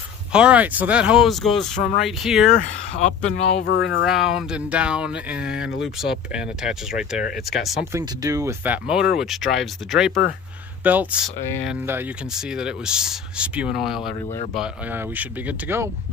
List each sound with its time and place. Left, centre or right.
0.3 s speech: centre
2.9 s speech: left
3.6 s speech: left
4.1 s speech: centre
7.9 s speech: centre